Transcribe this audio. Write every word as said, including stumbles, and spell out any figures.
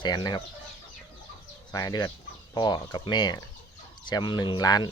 แสนนะครับ สายเลือดพ่อกับแม่ แชมป์หนึ่งล้าน